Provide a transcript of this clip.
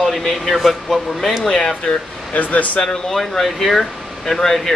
Meat here, but what we're mainly after is this center loin right here and right here.